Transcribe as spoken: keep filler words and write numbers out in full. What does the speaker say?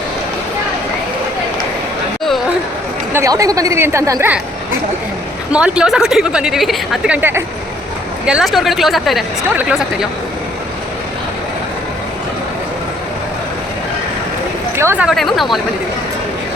ನಾವು ಯಾವ ಟೈಮಿಗೆ ಬಂದಿದ್ದೀವಿ ಅಂತ ಅಂತಂದ್ರೆ, ಮಾಲ್ ಕ್ಲೋಸ್ ಆಗೋ ಟೈಮಿಗೆ ಬಂದಿದ್ದೀವಿ. ಹತ್ತು ಗಂಟೆ. ಎಲ್ಲ ಸ್ಟೋರ್ಗಳು ಕ್ಲೋಸ್ ಆಗ್ತಾ ಇದೆ. ಸ್ಟೋರ್ ಎಲ್ಲ ಕ್ಲೋಸ್ ಆಗ್ತಾ ಇದೆಯಾ? ಕ್ಲೋಸ್ ಆಗೋ ಟೈಮಿಗೆ ನಾವು ಮಾಲ್ ಬಂದಿದ್ದೀವಿ.